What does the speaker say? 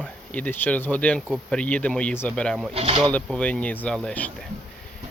І десь через годинку приїдемо, їх заберемо. І бджоли повинні залишити.